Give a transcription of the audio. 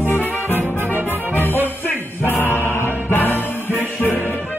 Un sing: Sag Dankeschön.